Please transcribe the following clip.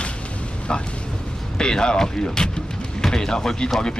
来，八台我去了，八台飞机拖去。